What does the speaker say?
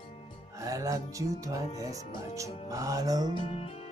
I love you twice as much tomorrow.